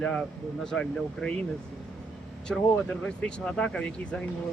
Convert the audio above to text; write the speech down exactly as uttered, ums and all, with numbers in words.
Для, на жаль, для України чергова терористична атака, в якій загинули.